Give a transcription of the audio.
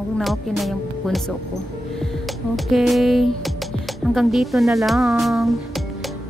Na okay na yung bunso ko. Okay. Hanggang dito na lang.